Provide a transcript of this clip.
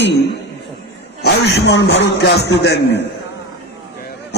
আয়ুষ্মান ভারতকে আসতে দেননি।